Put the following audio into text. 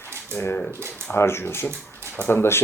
harcıyorsun. Vatandaşı.